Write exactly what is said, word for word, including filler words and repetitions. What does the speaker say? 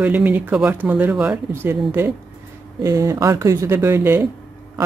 Böyle minik kabartmaları var üzerinde. Ee, arka yüzü de böyle.